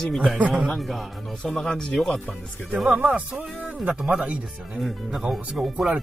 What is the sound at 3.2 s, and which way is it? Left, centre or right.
Speech, right.